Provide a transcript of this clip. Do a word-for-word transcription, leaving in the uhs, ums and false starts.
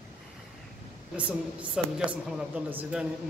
اسم الأستاذ القاسم محمد عبد الله الزيداني.